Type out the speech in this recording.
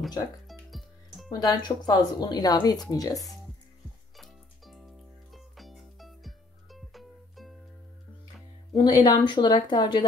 Olacak. O nedenle çok fazla un ilave etmeyeceğiz. Unu elenmiş olarak tercih